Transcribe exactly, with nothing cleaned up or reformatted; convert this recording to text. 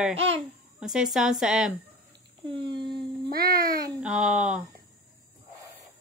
M. Unsay sound sa M? Man. Oh.